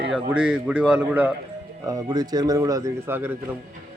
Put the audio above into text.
ఇక గుడి వాళ్ళు కూడా, గుడి చైర్మన్ కూడా దీనికి సహకరించడం.